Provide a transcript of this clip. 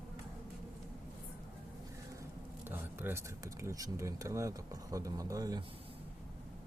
Так, пристрій підключений до інтернету, проходимо далі.